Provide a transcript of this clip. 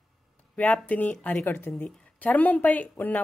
వ్యాప్తిని అరికడుతుంది. చర్మంపై ఉన్న